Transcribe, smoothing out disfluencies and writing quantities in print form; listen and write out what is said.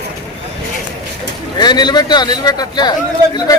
ఏ నిలబెట్టు, నిలబెట్టట్లే, నిలబెట్టు.